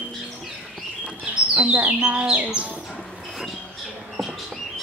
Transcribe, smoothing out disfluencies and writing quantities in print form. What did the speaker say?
And another is.